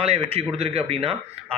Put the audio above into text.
வெற்றி கொடுத்துருக்கு அப்படின்னா.